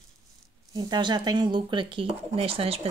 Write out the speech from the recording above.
Então já tenho lucro aqui nesta raspadinha.